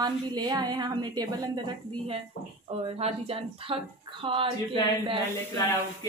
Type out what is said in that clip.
भी ले आए हैं, हमने टेबल अंदर रख दी है और हादी जान थक हार के मैं लेकर आया हूँ।